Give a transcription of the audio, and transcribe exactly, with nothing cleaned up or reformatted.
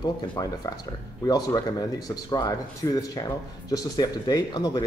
Can find it faster. We also recommend that you subscribe to this channel just to stay up to date on the latest.